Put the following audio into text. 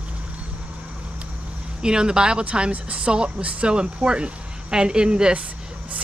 You know, in the Bible times, salt was so important. And in this